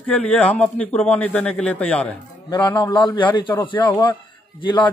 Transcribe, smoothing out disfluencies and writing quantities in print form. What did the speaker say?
के लिए हम अपनी कुर्बानी देने के लिए तैयार हैं। मेरा नाम लाल बिहारी चौरसिया हुआ, जिला।